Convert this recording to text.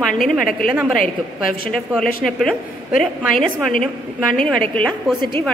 1-നും ഇടയ്ക്കുള്ള നമ്പർ ആയിരിക്കും. Coefficient of correlation എപ്പോഴും ഒരു -1-നും 1-നും ഇടയ്ക്കുള്ള പോസിറ്റീവ്.